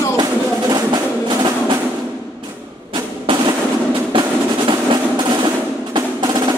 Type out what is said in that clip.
(no speech)